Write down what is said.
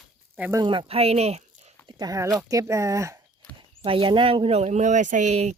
ไปเบิ่งหมักไผ่แน่ ก็หาลอกเก็บ ใบยานางพี่น้องเมื่อไว้ใส่